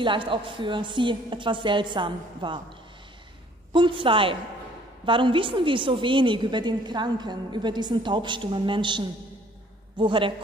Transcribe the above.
Vielleicht auch für Sie etwas seltsam war. Punkt 2. Warum wissen wir so wenig über den Kranken, über diesen taubstummen Menschen? Woher er